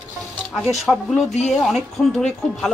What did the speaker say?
আগে সবগুলো দিয়ে অনেকক্ষণ ধরে খুব ভালো।